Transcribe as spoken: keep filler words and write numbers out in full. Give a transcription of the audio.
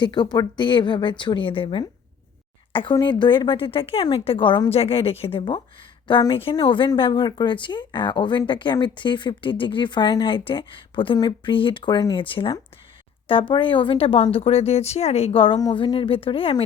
ঠিক উপর দিয়ে এভাবে ছড়িয়ে দেবেন। এখন এই দইয়ের বাটিটাকে আমি একটা গরম জায়গায় রেখে দেব। তো আমি এখানে ওভেন ব্যবহার করেছি। ওভেনটাকে আমি three fifty degree ফারেনহাইটে প্রথমে প্রিহিট করে নিয়েছিলাম। তারপরে এই ওভেনটা বন্ধ করে দিয়েছি। আর এই গরম ওভেনের ভেতরেই আমি